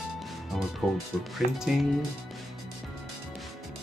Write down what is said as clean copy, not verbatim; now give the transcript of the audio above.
Our code for printing.